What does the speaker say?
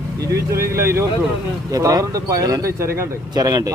ഇരുപത് ചെറിയ കിലോ 20 എത്ര? പയറുണ്ട്, പയറുണ്ട്, ചെരങ്ങണ്ട്. ചിരങ്ങണ്ട്.